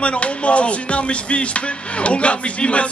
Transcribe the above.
Meine Oma auf, sie nahm mich, wie ich bin, und gab mich niemals.